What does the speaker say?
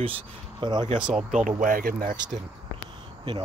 But I guess I'll build a wagon next and, you know,